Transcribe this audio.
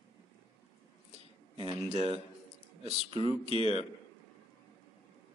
And a screw gear.